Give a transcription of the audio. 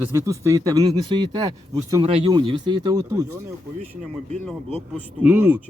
Ви тут стоїте, ви не стоїте в цьому районі, ви стоїте отут. Районне оповіщення мобільного блокпосту. Ну, Ось.